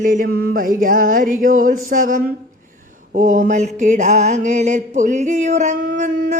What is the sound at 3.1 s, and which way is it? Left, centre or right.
Mantra, right.